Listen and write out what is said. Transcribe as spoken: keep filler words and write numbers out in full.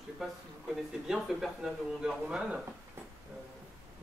Je ne sais pas si vous connaissez bien ce personnage de Wonder Woman. Euh,